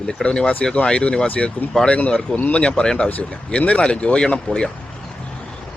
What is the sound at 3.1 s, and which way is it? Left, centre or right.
Speech, left.